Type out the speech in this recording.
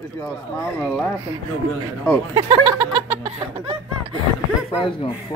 If y'all smiling or laughing. No, really, I don't want it. The fry's gonna